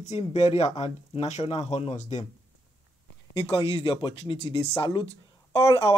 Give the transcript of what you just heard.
Burial and national honours dem. He come use the opportunity dey salute all our.